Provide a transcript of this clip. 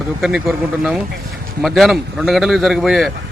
ప్రతి ఒక్కరిని కోరుకుంటున్నాము. మధ్యాహ్నం 2 గంటలకు జరగబోయే